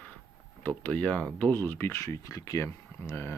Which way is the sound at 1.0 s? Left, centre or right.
Centre.